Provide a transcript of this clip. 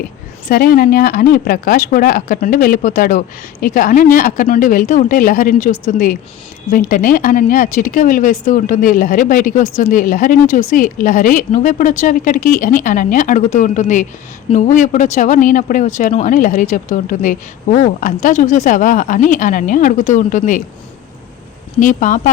సరే అనన్య అని ప్రకాష్ కూడా అక్కడి నుండి వెళ్ళిపోతాడు. ఇక అనన్య అక్కడి నుండి వెళ్తూ ఉంటే లహరిని చూస్తుంది. వెంటనే అనన్య చిటిక వెలివేస్తూ ఉంటుంది. లహరి బయటికి వస్తుంది. లహరిని చూసి, లహరి నువ్వెప్పుడొచ్చావు ఇక్కడికి అని అనన్య అడుగుతూ ఉంటుంది. నువ్వు ఎప్పుడొచ్చావో నేనప్పుడే వచ్చాను అని లహరి చెప్తూ ఉంటుంది. ఓ అంతా చూసేసావా అని అనన్య అడుగుతూ ఉంటుంది. నీ పాప.